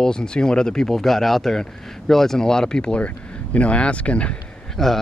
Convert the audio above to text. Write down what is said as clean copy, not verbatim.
And seeing what other people have got out there and realizing a lot of people are, you know, asking.